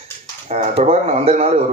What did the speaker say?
பிரபாகரன் வந்ததுனால ஒரு.